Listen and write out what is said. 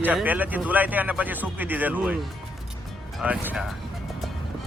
અચ્છા, પહેલેથી ધુલાઈ થઈ અને પછી સૂકવી દીધેલું હોય. અચ્છા.